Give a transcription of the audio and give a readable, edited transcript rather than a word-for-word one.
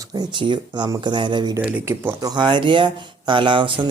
Subscribe ചെയ്യൂ. നമുക്ക് നേരെ വീഡിയോയിലേക്ക് പോകാം. സൊഹാരിയ കാലാവസ്ഥ.